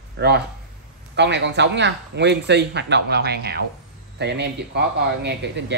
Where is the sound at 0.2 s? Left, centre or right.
Right.